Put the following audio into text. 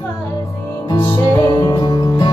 Causing shame.